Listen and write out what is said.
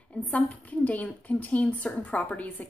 And some can contain certain properties that